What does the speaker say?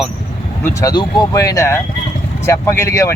ఉంది. నువ్వు చదువుకోపోయినా చెప్పగలిగేవంటే.